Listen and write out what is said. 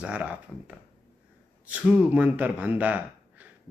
आफन्त। छु मन्तर भन्दा।